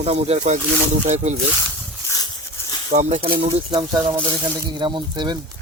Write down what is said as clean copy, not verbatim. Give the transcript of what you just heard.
মোটামুটি আর কয়েকদিনের মধ্যে উঠাই ফেলবে। তো আমরা এখানে নুর ইসলাম সাহেব আমাদের এখান থেকে হিরামন 7।